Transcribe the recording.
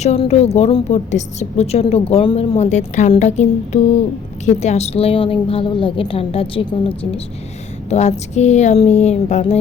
প্রচণ্ড গরম পড়তেছে, প্রচণ্ড গরমের মধ্যে ঠান্ডা কিন্তু খেতে আসলে অনেক ভালো লাগে, ঠান্ডা যে কোনো জিনিস। তো আজকে আমি বানাই।